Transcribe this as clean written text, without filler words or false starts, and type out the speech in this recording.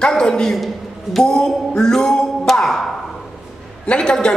Quand on dit Boloba, nali.